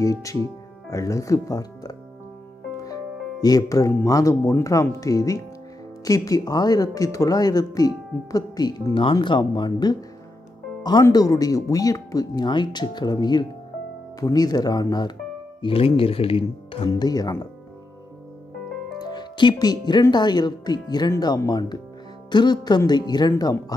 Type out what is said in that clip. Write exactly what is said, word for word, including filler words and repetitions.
ஏற்றி அழகு பார்த்தார். ஏப்ரல் மாதம் ஒன்றாம் தேதி கிபி ஆயிரத்தி தொள்ளாயிரத்தி முப்பத்தி நான்காம் ஆண்டு ஆண்டவருடைய உயிர்ப்பு ஞாயிற்றுக்கிழமையில் புனிதரானார், இளைஞர்களின் தந்தையானார். கிபி இரண்டாயிரத்தி இரண்டாம் ஆண்டு திருத்தந்தை இரண்டாம்.